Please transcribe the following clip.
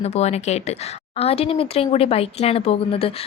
പോകാനൊക്കെ ആയിട്ട്. ആര്യനും മിത്രയും കൂടി ബൈക്കിലാണ് പോകുന്നത്.